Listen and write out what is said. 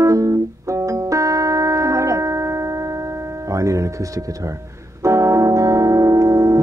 Oh, I need an acoustic guitar.